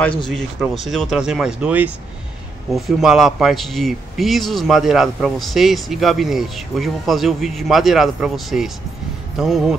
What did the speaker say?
Mais uns vídeos aqui pra vocês, eu vou trazer mais dois. Vou filmar lá a parte de pisos madeirado pra vocês e gabinete. Hoje eu vou fazer o vídeo de madeirado pra vocês. Então vamos.